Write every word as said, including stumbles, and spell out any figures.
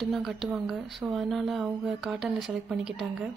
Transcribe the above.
தான் கட்டுவாங்க. ஸோ அதனால் அவங்க காட்டனில் செலக்ட் பண்ணிக்கிட்டாங்க.